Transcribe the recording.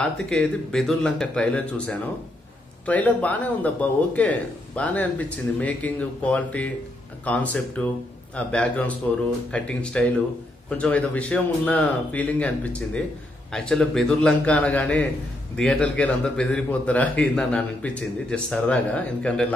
కార్తికేయది Bedurulanka trailer చూశాను. Trailer బాగానే ఉందబ్బా, okay బాగానే అనిపించింది. Making quality, concept, ఆ background score, cutting style, కొంచెం ఏదో విషయం ఉన్న ఫీలింగ్ అనిపించింది. యాక్చువల్గా బెదురులంక అనగానే థియేటర్కి వెళ్ళి అందరు బెదిరిపోతారా ఏందని అనిపించింది, జస్ట్ సరదాగా. ఎందుకంటే